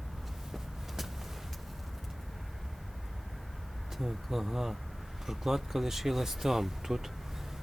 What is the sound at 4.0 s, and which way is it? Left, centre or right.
Vehicle, centre.